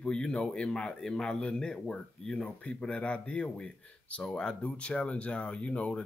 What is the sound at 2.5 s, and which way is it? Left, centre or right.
Speech, left.